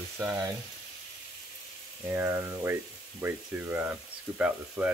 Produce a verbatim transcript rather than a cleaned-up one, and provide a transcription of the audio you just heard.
The side and wait, wait to uh, scoop out the flesh.